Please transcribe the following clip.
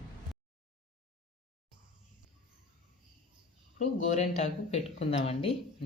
ఇప్పుడు గోరింటాకు పెట్టుకుందామండి.